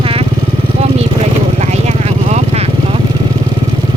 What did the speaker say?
คะ ก็มีประโยชน์หลายอย่างเนาะผักเนาะ